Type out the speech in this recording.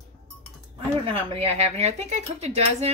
I don't know how many I have in here. I think I cooked a dozen.